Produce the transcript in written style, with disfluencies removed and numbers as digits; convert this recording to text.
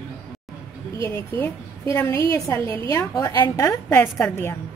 ये देखिए, फिर हमने ये सेल ले लिया और एंटर प्रेस कर दिया।